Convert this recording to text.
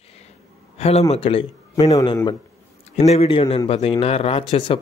Hello மக்களே, மீனவ நண்பன். இந்த வீடியோ என்னென்னு பார்த்தீங்கன்னா, ராட்சச